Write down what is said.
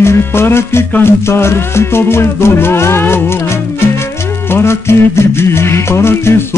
¿Para qué cantar si todo es dolor? ¿Para qué vivir? ¿Para qué